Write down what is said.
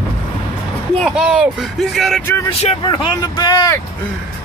Whoa! He's got a German Shepherd on the back!